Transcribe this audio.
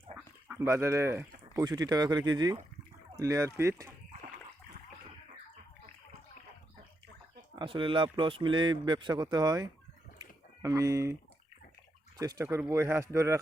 বাজারে 65 টাকা করে KG layer fit. আসলে লাভ লস মিলেই ব্যবসা করতে হয়। আমি চেষ্টা করবো এই হাঁস ধরে।